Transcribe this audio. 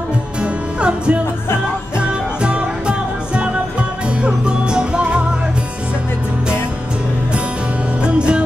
Until the sun comes up on Santa Monica Boulevard. Until